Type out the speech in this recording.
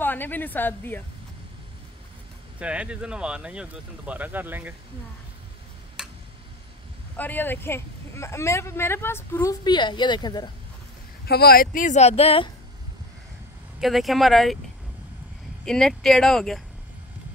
हवा ने भी नहीं साथ दिया। चाहे जिस दिन हवा नहीं होगी उस दिन दोबारा कर लेंगे। और ये देखें, मेरे पास प्रूफ भी है। ये देखें ज़रा, हवा इतनी ज़्यादा है कि देखें हमारा इन्हें टेढ़ा हो गया।